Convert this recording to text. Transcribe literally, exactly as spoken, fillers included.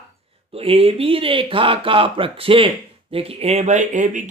तो A B रेखा का प्रक्षेप देखिए ए by A B.